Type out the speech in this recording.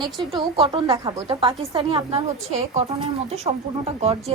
Next একটু cotton দেখাবো। এটা পাকিস্তানি আপনার হচ্ছে কটনের মধ্যে সম্পূর্ণটা গর্জিয়াস।